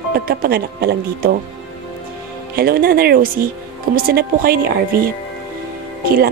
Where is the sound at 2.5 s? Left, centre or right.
Right.